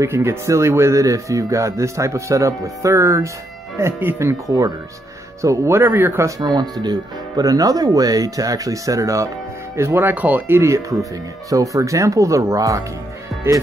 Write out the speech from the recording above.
We can get silly with it if you've got this type of setup with thirds and even quarters. So whatever your customer wants to do. But another way to actually set it up is what I call idiot proofing it. So for example, the Rocky.